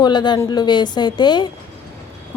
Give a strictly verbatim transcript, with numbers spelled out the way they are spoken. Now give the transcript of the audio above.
పూలదండలు వేసి అయితే.